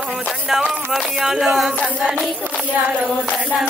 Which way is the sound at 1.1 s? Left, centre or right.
Centre.